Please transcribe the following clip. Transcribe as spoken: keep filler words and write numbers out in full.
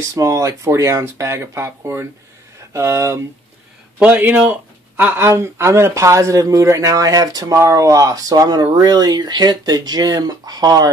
Small, like forty ounce bag of popcorn. Um, but, you know, I, I'm, I'm in a positive mood right now. I have tomorrow off, so I'm gonna really hit the gym hard.